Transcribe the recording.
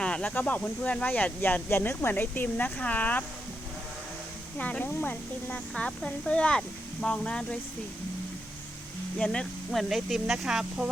แล้วก็บอกเพื่อนๆว่าอย่านึกเหมือนไอติมนะครับ อย่านึกเหมือนติมนะคะเพื่อน มองหน้าด้วยสิ อย่านึกเหมือนไอติมนะคะเพราะ